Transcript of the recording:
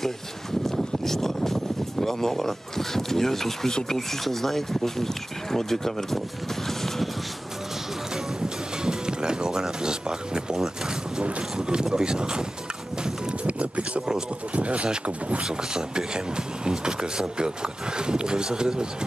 Правите? Нищо. Това мога да. Не, то смисъл, то си се знае какво си мислиш. Има две камери това. Гледай огъня, заспах, не помня. Напих се. Напих се просто. Я знаеш какъв буклук съм, като се напия, хем, ми пуска да се напия тук. Нали се харесвате?